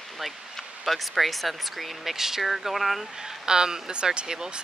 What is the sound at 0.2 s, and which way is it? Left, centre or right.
Speech, centre.